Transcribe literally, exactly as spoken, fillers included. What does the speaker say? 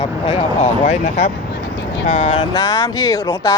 เอาออกไว้นะครับ อ่าน้ำที่หลวงตา